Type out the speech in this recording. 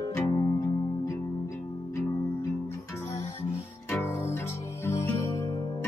그대는 우리.